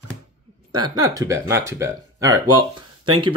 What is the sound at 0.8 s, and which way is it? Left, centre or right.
Speech, centre.